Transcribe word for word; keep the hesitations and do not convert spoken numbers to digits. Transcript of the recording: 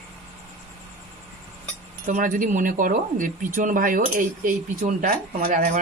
তোমরা যদি মনে করো যে পিছন ভাইও এই এই পিছনটা তোমাদের আরেকবার।